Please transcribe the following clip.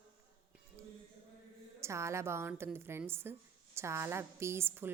చాలా బాగుంటుంది ఫ్రెండ్స్, చాలా పీస్ఫుల్.